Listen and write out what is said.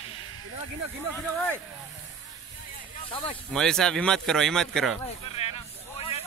مولوی صاحب، ہمت کرو، ہمت کرو۔